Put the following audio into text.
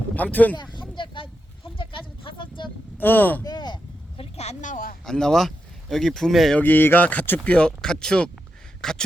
아무튼 한 적 가지고 다섯 적. 어. 네, 그렇게 안 나와. 안 나와? 여기 부매 여기가 가축.